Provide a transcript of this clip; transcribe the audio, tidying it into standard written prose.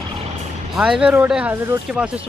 Highway road है, highway road के पास।